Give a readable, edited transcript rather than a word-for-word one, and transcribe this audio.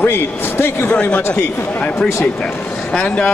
Reed. Thank you very much, Keith. I appreciate that. And